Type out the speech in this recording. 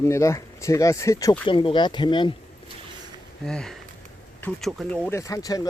제가 세 촉 정도가 되면 두 촉, 근데 오래 산채한.